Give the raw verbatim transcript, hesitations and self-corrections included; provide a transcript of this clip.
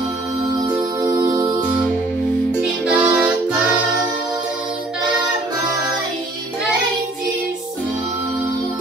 Ni da kauta mai vei Jisu.